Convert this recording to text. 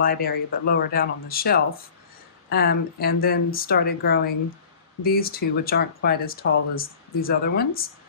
Light area, but lower down on the shelf. And then started growing these two, which aren't quite as tall as these other ones.